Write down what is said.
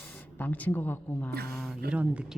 망친 것 같고 막 이런 느낌.